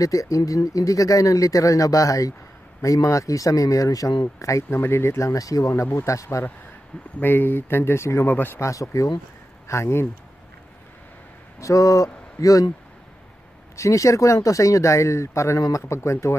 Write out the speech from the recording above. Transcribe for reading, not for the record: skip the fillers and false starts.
Hindi kagaya ng literal na bahay, may mga kisame, meron siyang kahit na maliliit lang na siwang na butas para may tendency lumabas-pasok yung hangin. So, yun. Sinishare ko lang to sa inyo dahil para naman makapagkwentuhan.